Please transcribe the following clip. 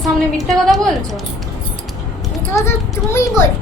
সামনে মিথ্যে কথা বলছো? মিথ্যা কথা তুমি বলছো।